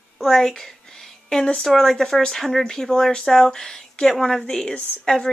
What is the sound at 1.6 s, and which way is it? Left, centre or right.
A woman's voice, centre.